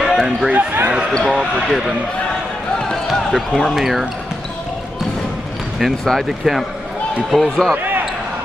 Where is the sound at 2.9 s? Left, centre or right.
Centre.